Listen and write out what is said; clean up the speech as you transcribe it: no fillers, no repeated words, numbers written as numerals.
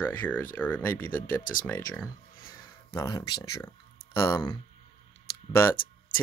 Right here, or it may be the Adeptus Major. Not 100% sure. But